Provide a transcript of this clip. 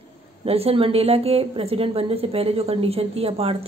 Nelson Mandela के president बनने से पहले जो कंडीशन थी।